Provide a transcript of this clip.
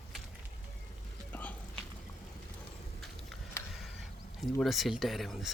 ఇది కూడా సిల్ టైరే ఉంది.